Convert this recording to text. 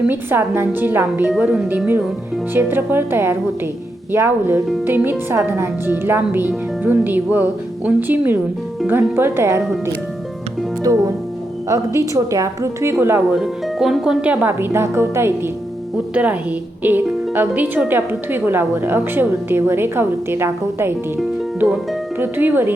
द्विमित साधनांची लांबी व रुंदी मिळून क्षेत्रफळ तयार होते. याउलट त्रिमित साधनांची लांबी, रुंदी व उंची मिळून घनफळ तयार होते. 2. अगदी छोट्या पृथ्वीगोलावर कोणकोणत्या बाबी दाखवता येतील? उत्तर आहे 1. अगदी छोट्या पृथ्वीगोलावर अक्षवृत्ते व रेखावृत्ते दाखवता येतील. 2. पृथ्वीवरील.